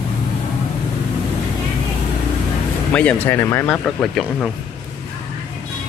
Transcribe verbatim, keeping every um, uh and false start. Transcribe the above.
Mấy dòng xe này máy móc rất là chuẩn luôn.